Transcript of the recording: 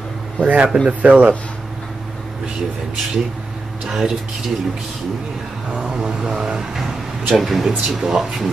What happened to Philip? He eventually died of kitty leukemia. Oh my God. Which I'm convinced he got from